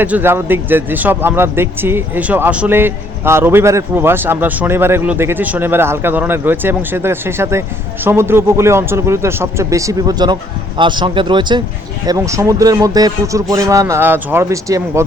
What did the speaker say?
যারা যেসব আমরা দেখছি এইসব আসলে রবিবারের পূর্বাভাস। আমরা শনিবার এগুলো দেখেছি, শনিবারে হালকা ধরনের রয়েছে এবং সেই সাথে সমুদ্র উপকূলীয় অঞ্চলগুলিতে সবচেয়ে বেশি বিপজ্জনক সংকেত রয়েছে এবং সমুদ্রের মধ্যে প্রচুর পরিমাণ ঝড় বৃষ্টি এবং।